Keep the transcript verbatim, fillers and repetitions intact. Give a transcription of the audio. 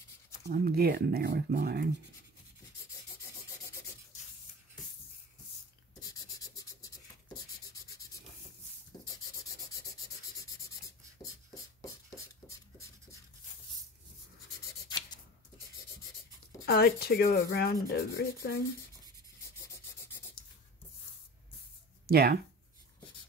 I'm getting there with mine. I like to go around everything. Yeah.